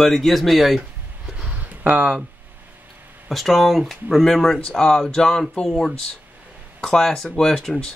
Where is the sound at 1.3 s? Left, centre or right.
Right.